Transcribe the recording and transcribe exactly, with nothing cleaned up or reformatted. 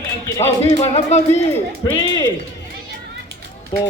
เข้าที่ก่อนครับเข้าที่ Three. Four.